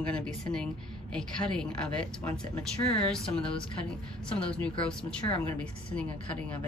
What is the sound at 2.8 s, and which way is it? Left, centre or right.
Speech, centre.